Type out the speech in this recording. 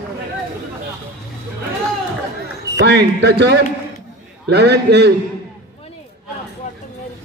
Point touch out 11-8.